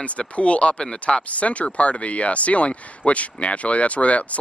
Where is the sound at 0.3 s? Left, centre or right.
Left.